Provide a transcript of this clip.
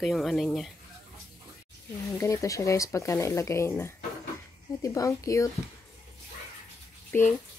Ko yung ano niya. Ayan, ganito siya guys pagka nailagay na. Ay, diba ang cute? Pink.